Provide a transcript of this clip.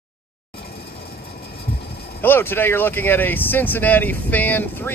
Hello, today you're looking at a Cincinnati Fan.